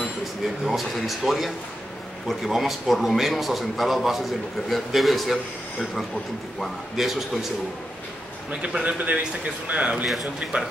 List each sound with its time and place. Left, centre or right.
0.7 s a man's voice: centre
8.5 s a man's voice: right